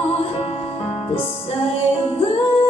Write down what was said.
Beside the